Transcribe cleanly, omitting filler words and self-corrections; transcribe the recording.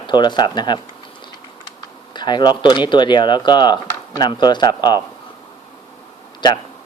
โทรศัพท์นะครับ คลายล็อกตัวนี้ตัวเดียวแล้วก็นำโทรศัพท์ออก จาก